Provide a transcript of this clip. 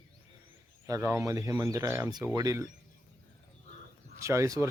या गावामध्ये हे मंदिर आहे. आमचे वडील 40 वर्ष.